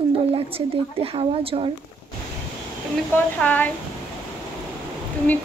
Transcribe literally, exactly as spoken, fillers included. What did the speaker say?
সুন্দর লাগছে দেখতে, হাওয়া ঝড়। তুমি কোথায়? তুমি?